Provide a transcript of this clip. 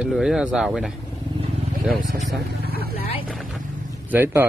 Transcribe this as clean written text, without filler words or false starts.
Lưới rào bên này, rào sát sát. Giấy tờ.